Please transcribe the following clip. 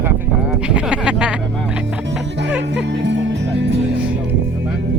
ครับ